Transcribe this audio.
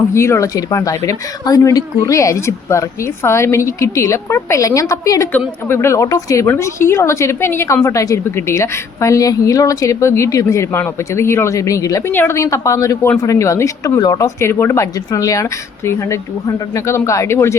ഹീലുള്ള ചെരുപ്പാണ് താല്പര്യം. അതിനുവേണ്ടി കുറേ അരിച്ച് പെറുക്കി സാധനം എനിക്ക് കിട്ടിയില്ല. കുഴപ്പമില്ല, ഞാൻ തപ്പിയെടുക്കും. അപ്പോൾ ഇവിടെ ലോട്ട് ഓഫ് ചെരുപ്പുണ്ട്, പക്ഷേ ഹീലുള്ള ചെരുപ്പ് എനിക്ക് കംഫർട്ടായ ചെരുപ്പ് കിട്ടിയില്ല. ഫൈനലി ഞാൻ ഹീലുള്ള ചെരുപ്പ് വീട്ടിൽ ഇരുന്ന ചെരുപ്പാണ് ഒപ്പിച്ചത്. ഹീലുള്ള ചെരുപ്പ് എനിക്ക് കിട്ടിയില്ല. പിന്നെ എവിടെ നിന്ന് തപ്പാന്നൊരു കോൺഫിഡൻറ്റ് വന്നു. ഇഷ്ടം ലോട്ട് ഓഫ് ചെരുപ്പുണ്ട്, ബഡ്ജറ്റ് ഫ്രണ്ട്ലിയാണ്. 300 200-നൊക്കെ നമുക്ക് അടിപൊളി.